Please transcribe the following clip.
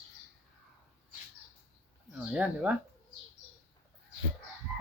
Oh, yan, di ba?